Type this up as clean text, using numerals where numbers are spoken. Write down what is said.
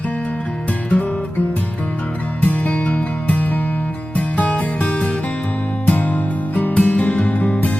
(no speech)